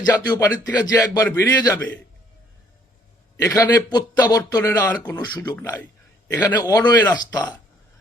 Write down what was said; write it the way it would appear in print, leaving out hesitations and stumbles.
জাতীয় পার্টির থেকে যে একবার বেরিয়ে যাবে, এখানে প্রত্যাবর্তনের আর কোনো সুযোগ নাই। এখানে অনয় রাস্তা।